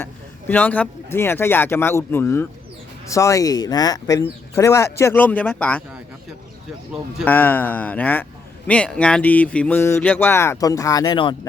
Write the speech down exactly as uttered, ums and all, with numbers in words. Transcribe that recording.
พี่น้องครับที่ถ้าอยากจะมาอุดหนุน สร้อยนะฮะเป็นเขาเรียกว่าเชือกล่มใช่ไหมป๋า ใช่ครับเชือกเชือกล่มเชือก อ่านะฮะนี่งานดีฝีมือเรียกว่าทนทานแน่นอน